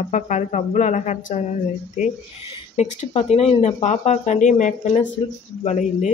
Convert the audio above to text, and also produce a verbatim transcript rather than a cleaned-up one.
பாப்பா காதுக்கு அவ்வளோ அழகாக இருந்துச்சு. அதனால் எடுத்தேன். நெக்ஸ்ட்டு பார்த்தீங்கன்னா இந்த பாப்பாக்காண்டியே மேக் பண்ண சில்க் வளையல்.